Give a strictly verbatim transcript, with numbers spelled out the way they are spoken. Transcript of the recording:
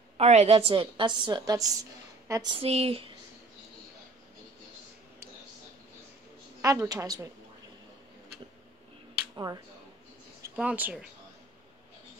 All right, that's it. That's uh, that's that's the advertisement or sponsor.